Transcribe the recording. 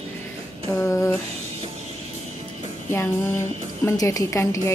Yang menjadikan dia